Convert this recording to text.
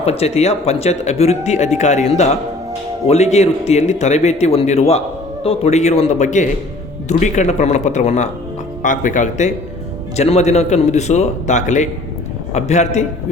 ಪಂಚಾಯತಿಯ ಪಂಚಾಯತ್ ಅಭಿವೃದ್ಧಿ ಅಧಿಕಾರಿಯಿಂದ ಹೊಲಿಗೆ ವೃತ್ತಿಯಲ್ಲಿ ತರಬೇತಿ ಹೊಂದಿರುವ ಅಥವಾ ತೊಡಗಿರುವ ಬಗ್ಗೆ ದೃಢೀಕರಣ ಪ್ರಮಾಣ ಪತ್ರವನ್ನು ಹಾಕಬೇಕಾಗುತ್ತೆ. ಜನ್ಮ ದಿನಾಂಕ ನಮೂದಿಸುವ ದಾಖಲೆ. ಅಭ್ಯರ್ಥಿ.